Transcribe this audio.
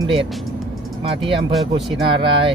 เด็จ มาที่อำเภอกุฉินาราย